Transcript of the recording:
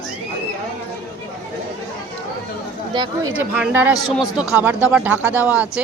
দেখো এই যে ভান্ডারার সমস্ত খাবার দাবার ঢাকা দেওয়া আছে।